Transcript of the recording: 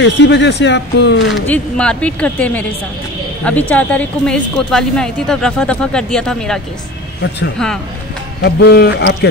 इसी वजह से आप जी मारपीट करते हैं मेरे साथ। अभी 4 तारीख को मैं इस कोतवाली में आई थी, तब रफा दफा कर दिया था मेरा केस। अच्छा। हाँ। अब आप क्या?